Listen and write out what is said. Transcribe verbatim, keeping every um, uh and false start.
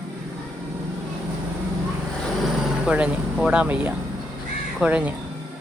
കുഴഞ്ഞ്, ഓടാൻ വയ്യ, കുഴഞ്ഞ്.